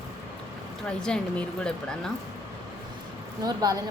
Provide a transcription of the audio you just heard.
Try చేయండి మీరు కూడా ఎప్పుడన్నా. నోరు బాగాలేనప్పుడు.